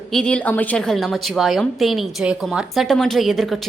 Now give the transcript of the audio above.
இதில் அமைச்சர்கள் நமச்சிவாயம், தேனி ஜெயக்குமார், சட்டமன்ற எதிர்க்கட்சி